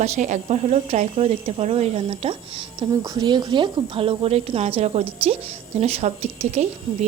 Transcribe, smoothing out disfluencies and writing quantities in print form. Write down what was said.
বাসায় একবার হলেও ট্রাই করে দেখতে পারো এই রান্নাটা। তো আমি ঘুরিয়ে ঘুরিয়ে খুব ভালো করে একটু নাড়াচাড়া করে দিচ্ছি, যেন সব দিক থেকেই।